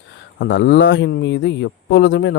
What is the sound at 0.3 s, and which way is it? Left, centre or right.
Speech, left.